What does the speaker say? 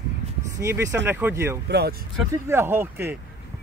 S ní by jsem nechodil. Proč? Co ty dvě holky?